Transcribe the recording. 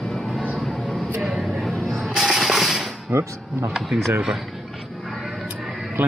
Whoops, knocking things over.